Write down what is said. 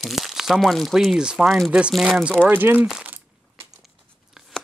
Can someone please find this man's origin?